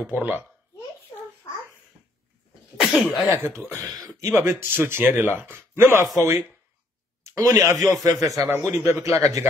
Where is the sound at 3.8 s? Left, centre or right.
Right.